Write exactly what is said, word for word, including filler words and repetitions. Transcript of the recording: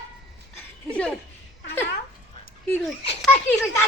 কি কই কি কই?